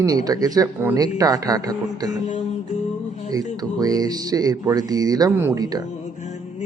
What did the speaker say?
এটাকে যে অনেকটা আঠা আঠা করতে হয়। এই তো হয়ে এসছে। এরপরে দিয়ে দিলাম মুড়িটা।